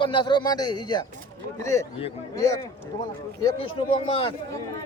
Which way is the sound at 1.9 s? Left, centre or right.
Left.